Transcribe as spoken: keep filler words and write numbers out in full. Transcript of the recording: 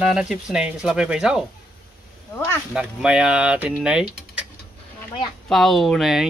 Banana chips na eh. Kasla pa isaw. Oo ah. Nagmayatin na eh. Mamaya. Pao na eh.